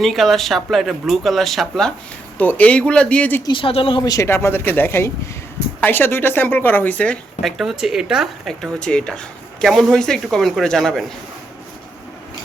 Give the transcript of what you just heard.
Colour শাপলা, এটা blue colour শাপলা। তো এইগুলা দিয়ে যে কি সাজানো হবে সেটা আপনাদেরকে দেখাই। আইসা দুইটা স্যাম্পল করা হয়েছে, একটা হচ্ছে এটা, একটা হচ্ছে এটা। কেমন হয়েছে একটু কমেন্ট করে জানাবেন।